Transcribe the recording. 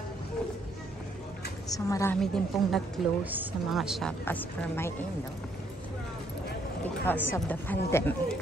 So marami din pong nag-close sa mga shop as per my in-law because of the pandemic.